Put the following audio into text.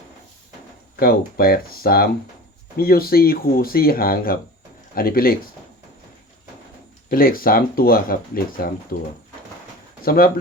983 มีอยู่4คู่4หางครับ อันนี้เป็นเลข3ตัวครับ เลข3ตัว สำหรับ